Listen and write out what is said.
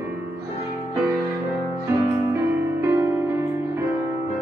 (no speech)